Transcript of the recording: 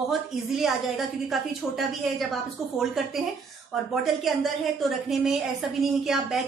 बहुत इजीली आ जाएगा, क्योंकि काफी छोटा भी है जब आप इसको फोल्ड करते हैं और बॉटल के अंदर है तो रखने में ऐसा भी नहीं है कि आप बैग।